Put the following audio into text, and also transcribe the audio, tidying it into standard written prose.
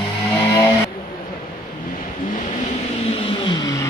(no speech)